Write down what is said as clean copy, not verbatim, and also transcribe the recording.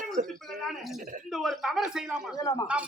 பிள்ளைதானே. இந்த ஒரு தவறு செய்யலாமா? செய்யலாமா? நாம்.